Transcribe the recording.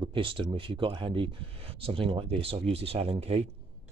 The piston, if you've got a handy something like this, I've used this Allen key.